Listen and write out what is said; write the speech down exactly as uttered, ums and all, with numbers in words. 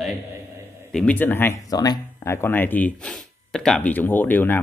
Đấy, tiếng mic rất là hay, rõ nét. À, con này thì tất cả vị chống hố đều làm.